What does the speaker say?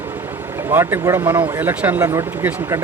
వాటికి కూడా మనం ఎలక్షన్ల నోటిఫికేషన్ కంటే.